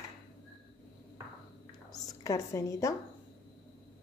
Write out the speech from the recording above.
السكر سنيده.